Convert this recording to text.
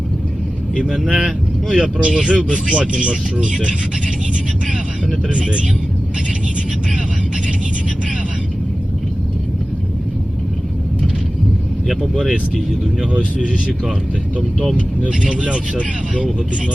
І мене, ну, я проложив безплатні маршрути. Поверните направо. Та не тренди. Затем поверните направо. Поверните направо. Я по Бориській їду, в нього свіжіші карти. Том-том не обновлявся довго тут.